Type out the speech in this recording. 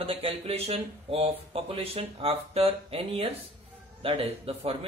The calculation of population after n years, that is the formula.